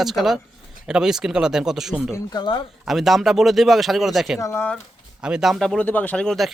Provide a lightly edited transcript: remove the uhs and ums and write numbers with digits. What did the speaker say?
Colour, এটা skin colour, দেখেন কত সুন্দর। Skin colour. আমি দামটা বলে দেবো, আগে শাড়িগুলো দেখেন। কালার। আমি দামটা বলে দেবো, আগে শাড়িগুলো দেখেন।